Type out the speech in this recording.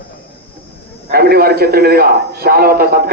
Committee వారి చేతుల మీదుగా శాలువతో సత్కారం.